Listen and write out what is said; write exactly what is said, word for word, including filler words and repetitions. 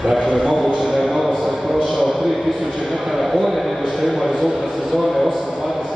Dakle, moguće da je Novosel prošao tri tisuće metara bolje nego što je imao rezultat sezone osam dvadeset.